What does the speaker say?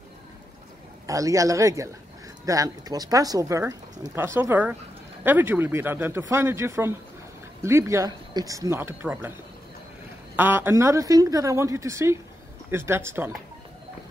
Aliyah LaRegel. Then it was Passover, and Passover, every Jew will be there. Then to find a Jew from Libya, it's not a problem. Another thing that I want you to see is that stone.